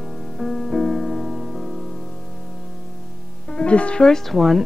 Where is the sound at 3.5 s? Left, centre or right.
Left.